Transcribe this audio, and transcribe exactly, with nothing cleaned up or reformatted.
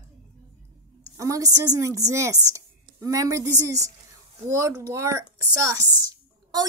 Among Us doesn't exist. Remember, this is World War Sus. Oh.